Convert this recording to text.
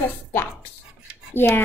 The steps. Yeah.